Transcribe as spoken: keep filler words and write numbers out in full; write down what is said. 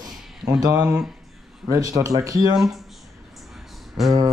Und dann werde ich das lackieren. Äh,